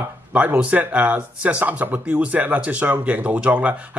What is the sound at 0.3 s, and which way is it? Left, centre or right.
Speech, centre.